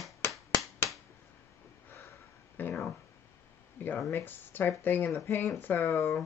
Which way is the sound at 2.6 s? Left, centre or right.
Left.